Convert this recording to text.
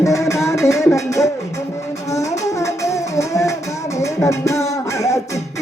நானே நன்னே நானே நானே நன்னா.